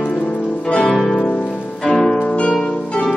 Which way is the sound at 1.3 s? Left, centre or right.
Left.